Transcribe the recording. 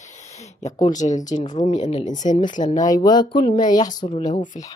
يقول جلال الدين الرومي أن الإنسان مثل الناي، وكل ما يحصل له في.